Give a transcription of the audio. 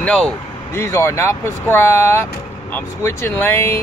No, these are not prescribed. I'm switching lanes.